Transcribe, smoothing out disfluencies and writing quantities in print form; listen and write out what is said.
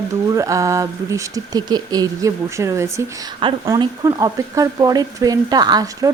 দূর বৃষ্টির থেকে এড়িয়ে বসে রয়েছি। আর অনেকক্ষণ অপেক্ষার পরে ট্রেনটা আসলো।